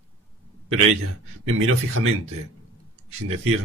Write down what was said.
Pero ella me miró fijamente y sin decir.